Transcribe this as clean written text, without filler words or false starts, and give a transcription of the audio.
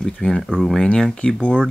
Between Romanian keyboard.